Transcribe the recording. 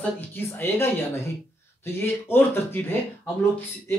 21 आएगा या नहीं। तो ये एक और तरतीब है, हम लोग एक।